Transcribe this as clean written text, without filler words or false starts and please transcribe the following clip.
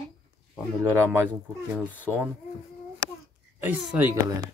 Pra melhorar mais um pouquinho o sono. É isso aí, galera.